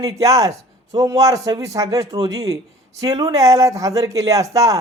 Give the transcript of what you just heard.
आणि त्यास सोमवार 26 ऑगस्ट रोजी सेलू न्यायालयात हजर केले असता.